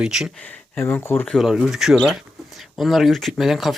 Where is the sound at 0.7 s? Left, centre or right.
Left.